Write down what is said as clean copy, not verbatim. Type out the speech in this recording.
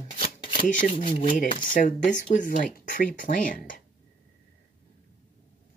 Patiently waited. So this was like pre-planned.